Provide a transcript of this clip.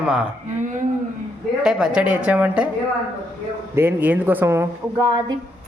అంటే పచ్చడి తెచ్చామంటే దేనికి, ఎందుకోసము? ఉగాది.